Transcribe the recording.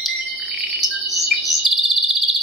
(no speech)